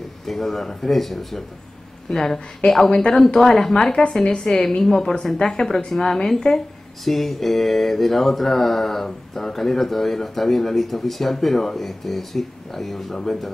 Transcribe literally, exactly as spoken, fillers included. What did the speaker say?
Tengan una referencia, ¿no es cierto? Claro. Eh, ¿Aumentaron todas las marcas en ese mismo porcentaje aproximadamente? Sí, eh, de la otra tabacalera todavía no está bien la lista oficial, pero este, sí, hay un aumento.